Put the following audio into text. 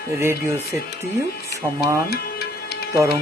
Radio সেটটিও সমান তরঙ্গ।